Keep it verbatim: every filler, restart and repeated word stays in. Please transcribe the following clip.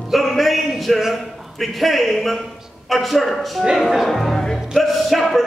The manger became a church. The shepherd.